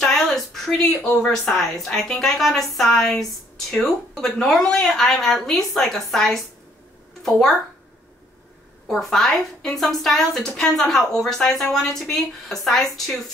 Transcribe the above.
Style is pretty oversized. I think I got a size 2, but normally I'm at least like a size 4 or 5 in some styles. It depends on how oversized I want it to be. A size 2.